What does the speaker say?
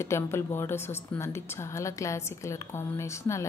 Temple borders వస్తుందండి. చాలా classic colour combination.